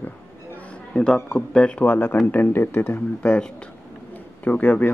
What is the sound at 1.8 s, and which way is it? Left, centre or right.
Speech, left.